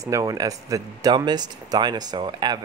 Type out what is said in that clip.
Known as the dumbest dinosaur ever.